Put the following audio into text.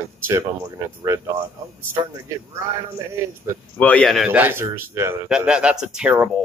At the tip, I'm looking at the red dot. Oh, it's starting to get right on the edge, but well, yeah, no, the lasers, yeah, that's a terrible.